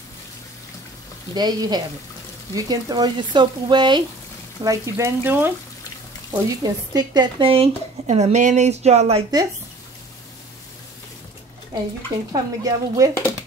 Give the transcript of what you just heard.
There you have it. You can throw your soap away like you've been doing, or you can stick that thing in a mayonnaise jar like this, and you can come together with